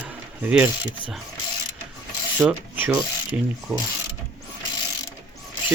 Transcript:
Вертится. Все чотенько.